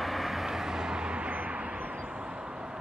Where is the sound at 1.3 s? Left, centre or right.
Right.